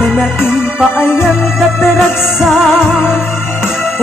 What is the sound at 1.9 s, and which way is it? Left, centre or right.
Music, centre.